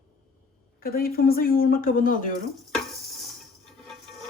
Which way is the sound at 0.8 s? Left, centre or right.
Left.